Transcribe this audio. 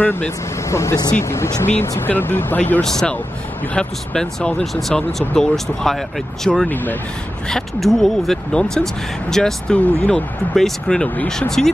Permits from the city, which means you cannot do it by yourself. You have to spend thousands and thousands of dollars to hire a journeyman. You have to do all of that nonsense just to, you know, do basic renovations. You need